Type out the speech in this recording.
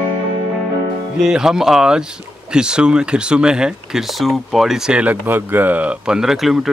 ये हम आज खिरसू में हैं। खिरसू पौड़ी से लगभग 15 किलोमीटर।